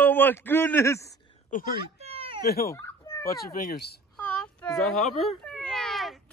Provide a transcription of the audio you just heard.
Oh my goodness! Hopper. Phil, watch your fingers. Hopper. Is that Hopper? Yeah.